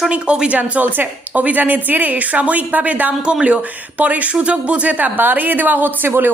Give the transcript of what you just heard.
প্রশাসনিক অভিযান চলছে। অভিযানের জেরে সাময়িকভাবে দাম কমলেও পরে সুযোগ বুঝে তা বাড়িয়ে দেওয়া হচ্ছে বলে।